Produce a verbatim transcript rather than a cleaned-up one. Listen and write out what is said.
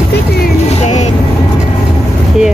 Here.